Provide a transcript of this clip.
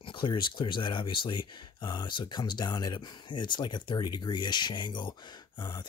clears that obviously. So it comes down at it's like a 30 degree-ish angle.